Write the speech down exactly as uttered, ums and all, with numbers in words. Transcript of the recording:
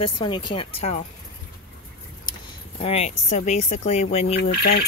This one you can't tell. All right, so basically when you event